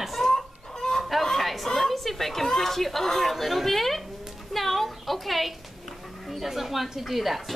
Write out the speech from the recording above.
Okay, so let me see if I can push you over a little bit. No, okay. He doesn't want to do that.